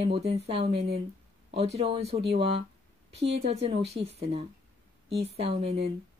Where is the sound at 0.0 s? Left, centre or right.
Right.